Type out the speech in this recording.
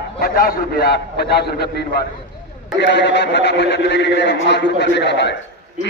50 रुपया, 50 रुपया तीन बार। फटाफट।